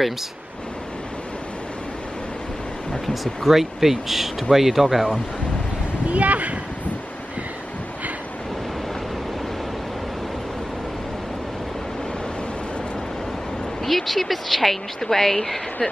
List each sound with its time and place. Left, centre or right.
3.1 s speech: centre
6.0 s speech: right
13.8 s speech: centre